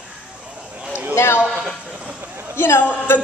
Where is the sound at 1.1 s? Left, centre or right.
Left.